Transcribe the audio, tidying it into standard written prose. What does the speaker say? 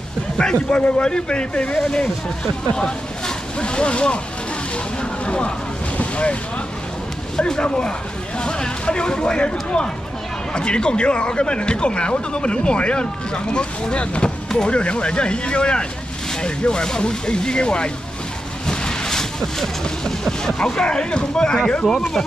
买一摆外外，你卖卖按呢？我我，哎，啊你有干无啊？啊你有一我也不怎啊？啊一个讲对啊，我干嘛两个讲啊？我当作要两碗啊。无了两个来，这鱼叫来，哎，叫来，把鱼给我。后盖你就讲要爱，我。